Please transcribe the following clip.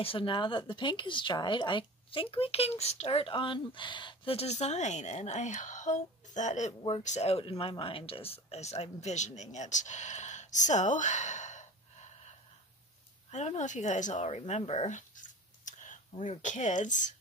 So now that the pink is dried, I think we can start on the design, and I hope that it works out in my mind as I'm visioning it. So I don't know if you guys all remember when we were kids.